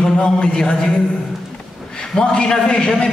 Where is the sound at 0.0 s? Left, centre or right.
Centre.